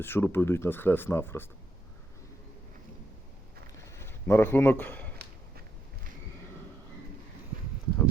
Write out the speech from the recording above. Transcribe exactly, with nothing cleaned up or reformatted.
Шурупи йдуть на хрест навхрест. На рахунок.